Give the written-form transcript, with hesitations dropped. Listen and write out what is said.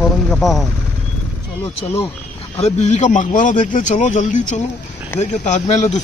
औरंगाबाद। चलो चलो, अरे बीवी का मकबरा देखते चलो, जल्दी चलो। देखिए ताजमहल है।